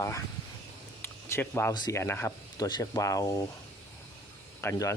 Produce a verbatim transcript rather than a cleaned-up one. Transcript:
เช็ควาล์วเสียนะครับ ตัวเช็ควาล์ว กันย้อน